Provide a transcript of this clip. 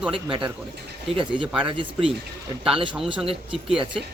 অনেক ম্যাটার করে, ঠিক আছে। এই যে পায়রার যে স্প্রিং টানলে সঙ্গে সঙ্গে চিপকে যাচ্ছে।